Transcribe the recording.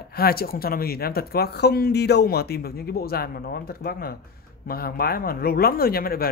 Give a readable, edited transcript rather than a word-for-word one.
2.050.000. Em thật các bác không đi đâu mà tìm được những cái bộ dàn mà nó, em thật các bác là mà hàng bãi mà lâu lắm rồi nhà em lại về.